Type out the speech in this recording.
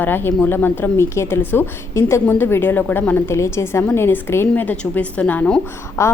వరాహి మూల మంత్రం మీకే తెలుసు. ఇంతకుముందు వీడియోలో కూడా మనం తెలియచేసాము. నేను స్క్రీన్ మీద చూపిస్తున్నాను. ఆ.